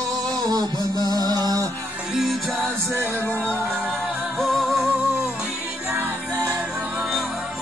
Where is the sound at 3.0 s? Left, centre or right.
Left.